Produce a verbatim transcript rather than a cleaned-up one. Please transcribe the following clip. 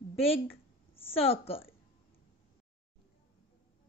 Big circle.